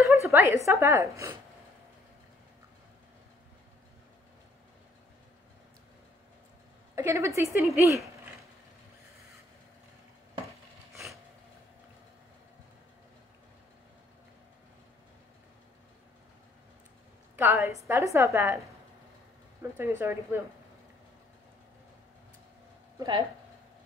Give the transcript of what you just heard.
Hard to bite. It's not bad. I can't even taste anything. Guys, that is not bad. My tongue is already blue. Okay.